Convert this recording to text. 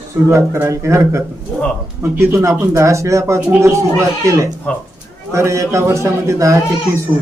सुरुवात करायला काही हरकत नाही. मग तिथून आपण 10 शेळ्यापासून जर सुरुवात केल्या तर एका वर्षामध्ये 10 ते 30 होऊ.